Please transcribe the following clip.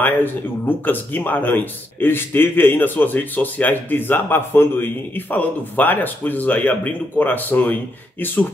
Maia e o Lucas Guimarães. Ele esteve aí nas suas redes sociais desabafando aí e falando várias coisas aí, abrindo o coração aí e